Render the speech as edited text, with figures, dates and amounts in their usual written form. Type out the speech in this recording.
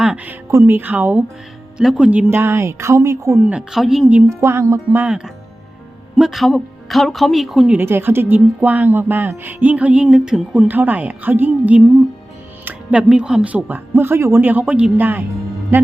คุณมีเขา แล้วคุณยิ้มได้ เขามีคุณน่ะเขายิ่งยิ้มกว้างมากๆอ่ะ เมื่อเขามีคุณอยู่ในใจเขาจะยิ้มกว้างมากๆ ยิ่งเขายิ่งนึกถึงคุณเท่าไหร่อ่ะเขายิ่งยิ้ม แบบมีความสุขอ่ะ เมื่อเขาอยู่คนเดียวเขาก็ยิ้มได้